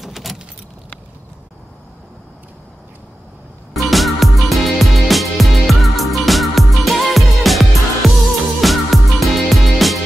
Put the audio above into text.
(no speech)